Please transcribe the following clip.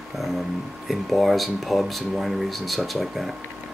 in bars and pubs and wineries and such like that.